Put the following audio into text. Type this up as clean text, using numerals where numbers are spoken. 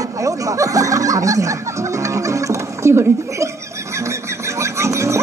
哎呦我的妈！有人。